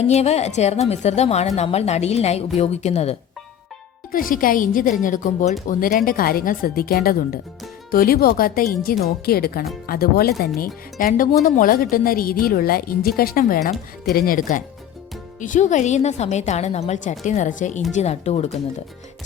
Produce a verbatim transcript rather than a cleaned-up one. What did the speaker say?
തുടങ്ങിയവ ചേർന്ന മിശ്രിതമാണ് നമ്മൾ നടീലിനായി ഉപയോഗിക്കുന്നത്. കൃഷിക്കായി ഇഞ്ചി തിരഞ്ഞെടുക്കുമ്പോൾ ഒന്ന് രണ്ട് കാര്യങ്ങൾ ശ്രദ്ധിക്കേണ്ടതുണ്ട്. തൊലി പോകാത്ത ഇഞ്ചി നോക്കിയെടുക്കണം. അതുപോലെ തന്നെ രണ്ട് മൂന്ന് മുള കിട്ടുന്ന രീതിയിലുള്ള ഇഞ്ചി കഷ്ണം വേണം തിരഞ്ഞെടുക്കാൻ. വിഷു കഴിയുന്ന സമയത്താണ് നമ്മൾ ചട്ടി നിറച്ച് ഇഞ്ചി നട്ടുകൊടുക്കുന്നത്.